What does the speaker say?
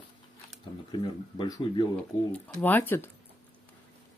Там, например, большую белую акулу. Хватит.